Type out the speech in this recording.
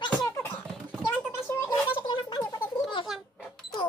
Pressure cooker. If you want to pressure, you want pressure to your husband, you put it here. Yan. Okay.